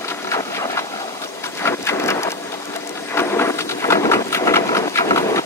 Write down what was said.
(no speech)